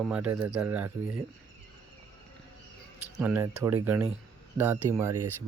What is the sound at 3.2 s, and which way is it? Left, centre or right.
Speech, centre.